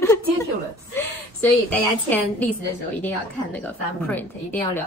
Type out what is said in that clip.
Ridiculous。所以大家签 lease 的时候一定要看那个 fine print，一定要了。